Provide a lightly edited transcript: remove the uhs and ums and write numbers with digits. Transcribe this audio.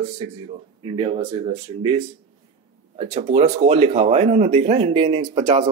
60 India versus West Indies. अच्छा पूरा score लिखा हुआ है इन्होंने, देख रहा है इंडियन इनिंग्स 50।